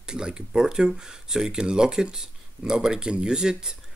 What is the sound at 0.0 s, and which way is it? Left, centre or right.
Speech, centre.